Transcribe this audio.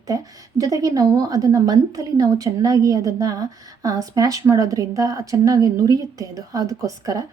ಜೊತೆಗೆ ನಾವು ಅದನ್ನು ಮಂತಲ್ಲಿ ನಾವು ಚೆನ್ನಾಗಿ ಅದನ್ನು ಸ್ಮ್ಯಾಶ್ ಮಾಡೋದ್ರಿಂದ ಚೆನ್ನಾಗಿ ನುರಿಯುತ್ತೆ ಅದು. ಅದಕ್ಕೋಸ್ಕರ.